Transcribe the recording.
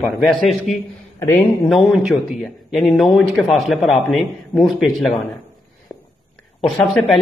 पर। वैसे इसकी रेंज 9 इंच होती है, यानी 9 इंच के फासले पर आपने मूस पेच लगाना है। और सबसे पहले।